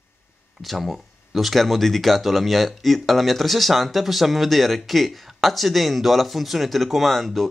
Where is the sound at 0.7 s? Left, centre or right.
Centre.